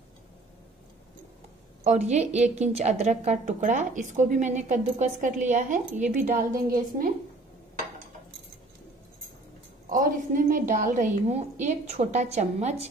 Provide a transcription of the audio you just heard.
और ये 1 इंच अदरक का टुकड़ा, इसको भी मैंने कद्दूकस कर लिया है, ये भी डाल देंगे इसमें। और इसमें मैं डाल रही हूँ 1 छोटा चम्मच।